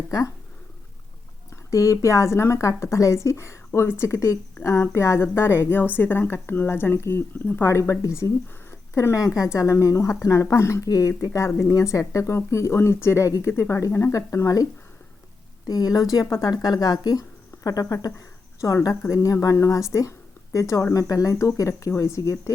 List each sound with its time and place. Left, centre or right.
1.7 s speech: left
11.3 s speech: left
19.0 s speech: left